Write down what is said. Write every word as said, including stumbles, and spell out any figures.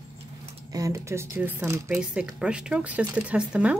And just do some basic brush strokes just to test them out.